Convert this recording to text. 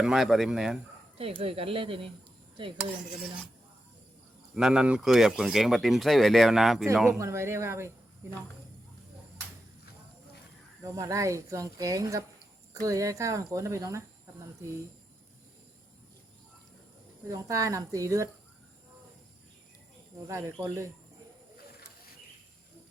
ไม่ปลาติมเนี่ย ใช่เคยกันเลยทีนี้ใช่เคยกันไปกันพี่น้อง นั่นเคยกับเครื่องแกงปลาติมใส่ไว้แล้วนะพี่น้อง ใส่พวกมันไว้ได้ว่าไปพี่น้อง เรามาได้เครื่องแกงกับเคยได้ข้าวกันก่อนนะพี่น้องนะกับน้ำที พี่น้องใต้น้ำตีเลือด เราได้ไปก่อนเลย